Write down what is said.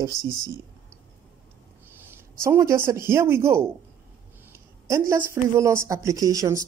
EFCC. Someone just said, here we go. Endless frivolous applications.